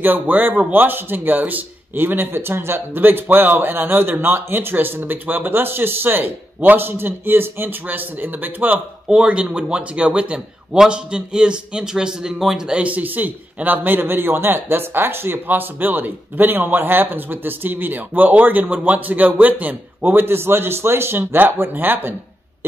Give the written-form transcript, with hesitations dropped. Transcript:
Go wherever Washington goes, even if it turns out the Big 12, and I know they're not interested in the Big 12, but let's just say Washington is interested in the Big 12, Oregon would want to go with them. Washington is interested in going to the ACC, and I've made a video on that. That's actually a possibility, depending on what happens with this TV deal. Well, Oregon would want to go with them. Well, with this legislation, that wouldn't happen.